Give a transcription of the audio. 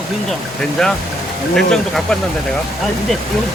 된장. 된장? 된장도 갖고 왔는데 내가. 아, 근데 여기.